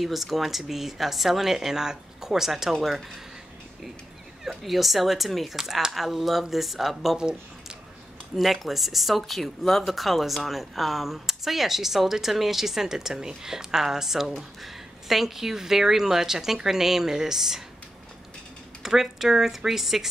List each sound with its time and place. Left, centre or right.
0.0 s speech: centre
4.5 s speech: centre
8.4 s a woman's voice: centre
18.8 s a woman's voice: centre